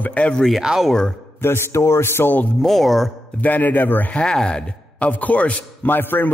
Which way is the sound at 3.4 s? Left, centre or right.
Left.